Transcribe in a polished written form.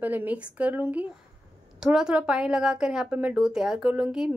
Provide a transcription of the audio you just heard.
पहले मिक्स कर लूँगी। थोड़ा थोड़ा पानी लगाकर यहाँ पर मैं डो तैयार कर लूँगी।